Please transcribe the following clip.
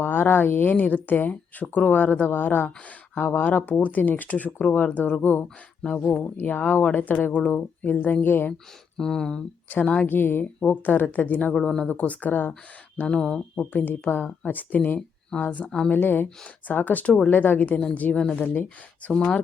ವಾರ ಏನಿರುತ್ತೆ ಶುಕ್ರವಾರದ ವಾರ, ಆ ವಾರ ಪೂರ್ತಿ ನೆಕ್ಸ್ಟು ಶುಕ್ರವಾರದವರೆಗೂ ನಾವು ಯಾವ ಅಡೆತಡೆಗಳು ಇಲ್ದಂಗೆ ಚೆನ್ನಾಗಿ ಹೋಗ್ತಾ ಇರುತ್ತೆ ದಿನಗಳು ಅನ್ನೋದಕ್ಕೋಸ್ಕರ ನಾನು ಉಪ್ಪಿನ ದೀಪ ಹಚ್ತೀನಿ. ಆಮೇಲೆ ಸಾಕಷ್ಟು ಒಳ್ಳೆಯದಾಗಿದೆ ನನ್ನ ಜೀವನದಲ್ಲಿ ಸುಮಾರು.